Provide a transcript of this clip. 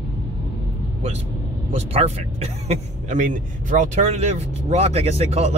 Was perfect. I mean, for alternative rock, I guess they call it.